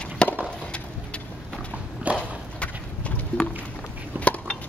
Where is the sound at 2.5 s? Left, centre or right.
Left.